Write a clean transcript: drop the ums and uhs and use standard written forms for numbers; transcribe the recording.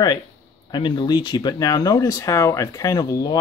All right, I'm in the Lychee, but now notice how I've kind of